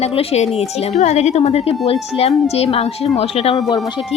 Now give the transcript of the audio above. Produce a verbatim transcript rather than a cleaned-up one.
রান্নাগুলো সেরে নিয়েছিলাম। একটু আগে যে তোমাদেরকে বলছিলাম যে মাংসের মশলাটা আমার বরমশাই ঠিক।